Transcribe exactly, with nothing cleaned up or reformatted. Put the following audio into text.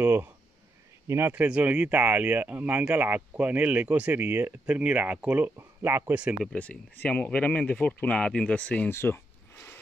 In altre zone d'Italia manca l'acqua, nelle coserie per miracolo l'acqua è sempre presente. Siamo veramente fortunati in tal senso.